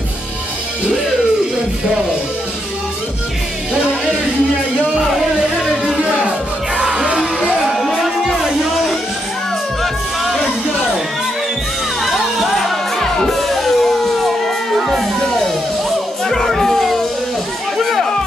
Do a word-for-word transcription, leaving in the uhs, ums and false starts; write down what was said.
Woo, let's go. Where the energy at, y'all? Where the energy at? Where we at? Where we at, y'all? Let's go. Woo, let's go. Yeah.